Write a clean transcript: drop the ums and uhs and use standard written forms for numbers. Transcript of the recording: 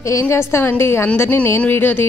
ఏం చేస్తామండి, అందరినీ నేను వీడియో.